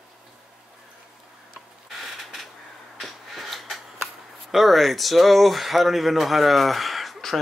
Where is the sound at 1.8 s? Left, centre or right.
Centre.